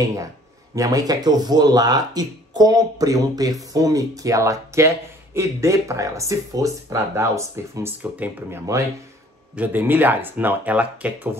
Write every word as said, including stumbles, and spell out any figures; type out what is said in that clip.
Minha mãe quer que eu vou lá e compre um perfume que ela quer e dê pra ela. Se fosse pra dar os perfumes que eu tenho pra minha mãe, já dei milhares. Não, ela quer que eu